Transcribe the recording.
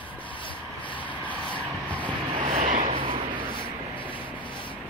(no speech)